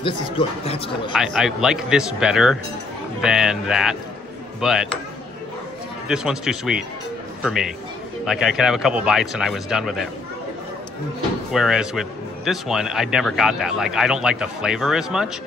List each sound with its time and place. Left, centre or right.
0.0 s speech: centre
1.1 s a man's voice: centre
6.0 s a man's voice: centre
11.5 s a man's voice: centre